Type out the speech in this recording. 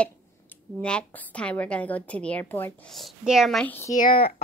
Next time we're gonna go to the airport. There, my hair.